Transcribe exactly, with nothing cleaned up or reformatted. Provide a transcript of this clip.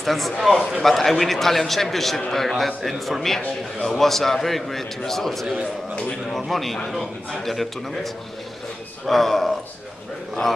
But I win Italian Championship, uh, that, and for me uh, was a very great result. Uh, I win more money in the other tournaments. Uh,